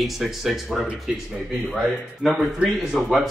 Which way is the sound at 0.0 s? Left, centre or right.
Centre.